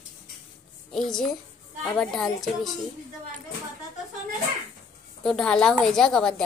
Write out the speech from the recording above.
এই যে আবার ঢালছে বেশি, তো ঢালা হয়ে যাক আবার।